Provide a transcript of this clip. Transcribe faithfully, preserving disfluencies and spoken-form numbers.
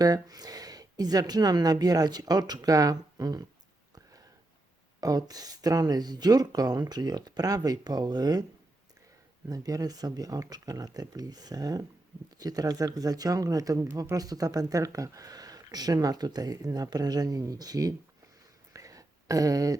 I zaczynam nabierać oczka od strony z dziurką, czyli od prawej poły. Nabiorę sobie oczka na tę plisę. Widzicie, teraz jak zaciągnę, to mi po prostu ta pętelka trzyma tutaj naprężenie nici.